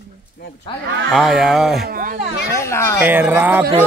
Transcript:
Ay, ay. Qué rápido.